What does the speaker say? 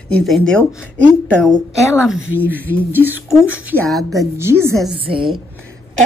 Entendeu? Então, ela vive desconfiada de Zezé.